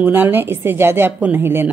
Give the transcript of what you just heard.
गुना लें, इससे ज़्यादा आपको नहीं लेना।